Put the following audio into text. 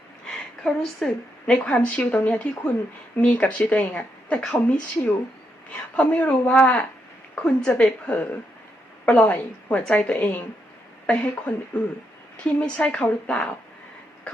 เขารู้สึกในความชิลตรงเนี้ยที่คุณมีกับชีวิตตัวเองอะแต่เขาไม่ชิล เพราะไม่รู้ว่าคุณจะไปเผลอ ปล่อยหัวใจตัวเอง ไปให้คนอื่นที่ไม่ใช่เขาหรือเปล่า